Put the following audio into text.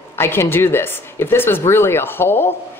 I can do this. If this was really a hole,